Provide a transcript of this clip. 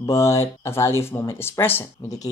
but a value of moment is present.